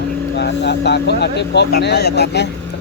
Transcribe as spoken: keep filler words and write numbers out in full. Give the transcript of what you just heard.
បាទตาเขาอาเก็บพบ ตัดนะอย่าตัดนะ